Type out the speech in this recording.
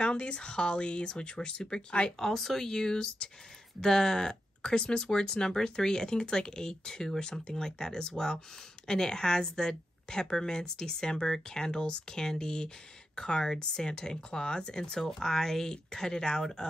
Found these hollies, which were super cute. I also used the Christmas Words number 3. I think it's like A2 or something like that as well. And it has the peppermints, December, candles, candy, cards, Santa and Claus. And so I cut it out.